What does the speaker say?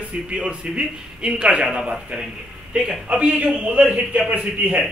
CP और CV, इनका ज्यादा बात करेंगे, ठीक है। अभी ये जो molar heat capacity है,